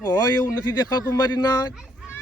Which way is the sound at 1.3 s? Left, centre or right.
Left.